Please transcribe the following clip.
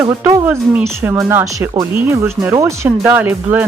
Готово, змішуємо наші олії, лужний розчин, далі.